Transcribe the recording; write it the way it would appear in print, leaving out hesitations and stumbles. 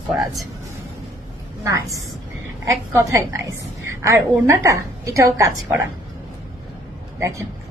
করা আছে। নাইস, এক কথায় নাইস। আর ওড়নাটা, এটাও কাজ করা, দেখেন।